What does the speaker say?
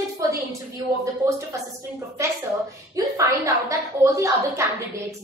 For the interview of the post of assistant professor, you'll find out that all the other candidates,